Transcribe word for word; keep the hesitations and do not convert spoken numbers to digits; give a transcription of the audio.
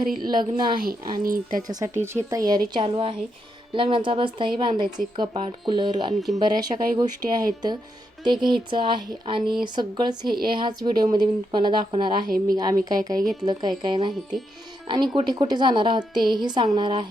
घरी लग्न आहे आणि त्याच्यासाठीची तयारी चालू आहे. लग्नाचा बस्ताही बांधायचे, कपाट, कूलर, आणखी बऱ्याचशा काही गोष्टी आहेत ते घ्यायचं आहे. आणि सगळंच हे ह्याच व्हिडिओमध्ये मी तुम्हाला दाखवणार आहे मी आम्ही काय काय घेतलं, काय काय नाही ते, आणि कुठे कुठे जाणार आहोत तेही सांगणार आहे.